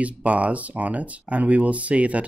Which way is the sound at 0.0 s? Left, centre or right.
Right.